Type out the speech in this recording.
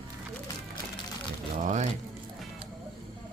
เรียบร้อย